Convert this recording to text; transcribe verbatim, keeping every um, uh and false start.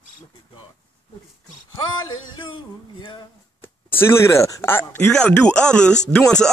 Look at God. Look at God. Hallelujah. See, look at that. I, you gotta do others, do unto